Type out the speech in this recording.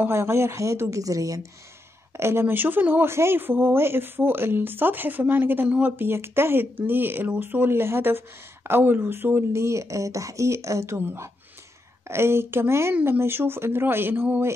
أو هيغير حياته جذريا. لما يشوف ان هو خايف وهو واقف فوق السطح، فمعنى كده ان هو بيجتهد للوصول لهدف أو الوصول لتحقيق طموح. كمان لما يشوف الرائي ان هو واقف.